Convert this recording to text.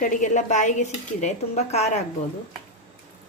ಮಕ್ಕಳಿಗೆಲ್ಲ ಬಾಯಿಗೆ ಸಿಕ್ಕಿದರೆ ತುಂಬ ಖಾರ ಆಗ್ಬೋದು.